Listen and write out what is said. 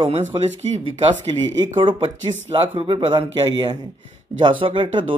Women's college की विकास के लिए 1 करोड़ 25 लाख रुपए प्रदान किया गया है। झाबुआ कलेक्टर।